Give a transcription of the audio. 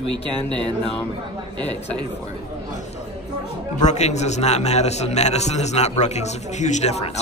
Weekend, and yeah, excited for it. Brookings is not Madison. Madison is not Brookings. Huge difference.